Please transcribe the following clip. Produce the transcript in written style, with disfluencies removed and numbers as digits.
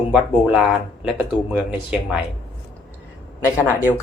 วัดโบราณและประตูเมืองในเชียงใหม่ ในขณะเดียว